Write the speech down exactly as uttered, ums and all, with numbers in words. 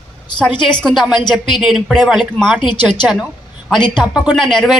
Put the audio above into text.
సరి చేసుకుందామని చెప్పి నేను ఇప్పుడే వాళ్ళకి మాట ఇచ్చి వచ్చాను. అది తప్పకుండా నెరవేరు.